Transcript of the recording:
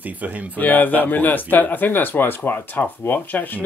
For him for that. I mean, I think that's why it's quite a tough watch, actually.